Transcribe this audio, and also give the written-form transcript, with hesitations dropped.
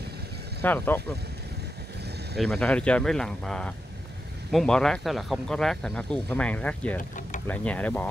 Khá là tốt luôn. Thì mình ra đi chơi mấy lần mà muốn bỏ rác thế là không có rác, thành ra cuối cùng phải mang rác về lại nhà để bỏ.